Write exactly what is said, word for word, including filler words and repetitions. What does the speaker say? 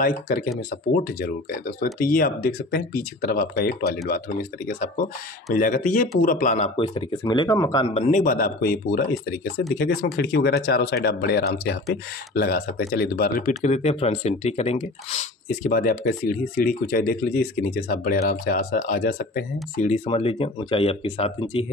Like करके हमें support जरूर करें दोस्तों। तो ये आप देख सकते हैं पीछे की तरफ आपका ये टॉयलेट बाथरूम इस तरीके से आपको मिल जाएगा। तो ये पूरा प्लान आपको इस तरीके से मिलेगा। मकान बनने के बाद आपको ये पूरा इस तरीके से दिखेगा। इसमें खिड़की वगैरह चारों साइड आप बड़े आराम से यहाँ पे लगा सकते हैं। चलिए दोबारा रिपीट कर देते हैं। फ्रंट से एंट्री करेंगे, इसके बाद आपका सीढ़ी, सीढ़ी की ऊंचाई देख लीजिए, इसके नीचे से आप बड़े आराम से आ, आ जा सकते हैं। सीढ़ी समझ लीजिए, ऊंचाई आपकी सात इंची है।